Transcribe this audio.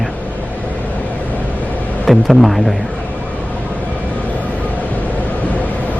เต็มต้นไม้เลยอะ